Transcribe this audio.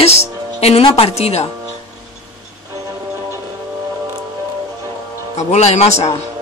En una partida. La bola de masa.